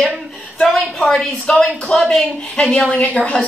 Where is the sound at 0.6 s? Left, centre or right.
Centre.